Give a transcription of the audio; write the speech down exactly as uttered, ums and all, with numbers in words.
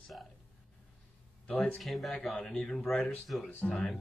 Side. The lights came back on, and even brighter still this time.